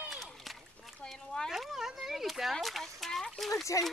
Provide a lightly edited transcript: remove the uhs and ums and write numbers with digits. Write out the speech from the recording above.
You want to play in the water? Go on, there you go. Splash, splash, splash. Look, Jenny.